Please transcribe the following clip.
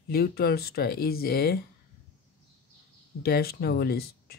Leo Tolstoy is a dash novelist.